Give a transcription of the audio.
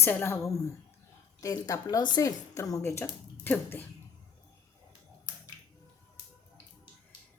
दिसायला हवं म्हणून. तेल तापलं असेल तर मग याच्यात ठेवते.